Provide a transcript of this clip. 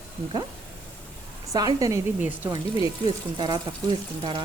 ఇంకా సాల్ట్ అనేది మీ ఇష్టం అండి, మీరు ఎక్కువ వేసుకుంటారా తక్కువ వేసుకుంటారా.